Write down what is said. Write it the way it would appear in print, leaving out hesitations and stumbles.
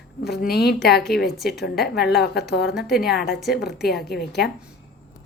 നീറ്റാക്കി വെച്ചിട്ടുണ്ട്. വെള്ളമൊക്കെ തോർന്നിട്ട് ഇനി അടച്ച് വൃത്തിയാക്കി വെക്കാം.